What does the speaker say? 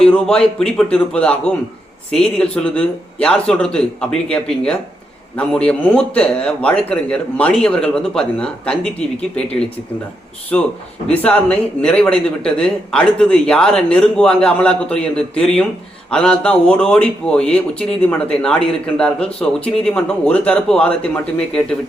ரூபாய் பிடிபட்டிருப்பதாகவும் செய்திகள் சொல்லுது. யார் சொல்றது அப்படின்னு கேட்பீங்க. நம்முடைய மூத்த வழக்கறிஞர் மணி அவர்கள் வந்து பார்த்தீங்கன்னா தந்தி டிவிக்கு பேட்டி அளிச்சிருக்கின்றார். ஸோ விசாரணை நிறைவடைந்து விட்டது. அடுத்தது யாரை நெருங்குவாங்க அமலாக்கத்துறை என்று தெரியும். அதனால் தான் ஓடோடி போய் உச்சநீதிமன்றத்தை நாடி இருக்கின்றார்கள். ஸோ உச்சநீதிமன்றம் ஒரு தரப்பு வாதத்தை மட்டுமே கேட்டுவிட்டு.